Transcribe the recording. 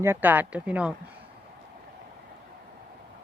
รยากาศจ้ะพี่น้อง